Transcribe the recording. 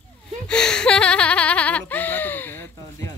Solo por un rato porque ya todo el día.